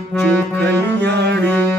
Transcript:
ચોખલિયાળી.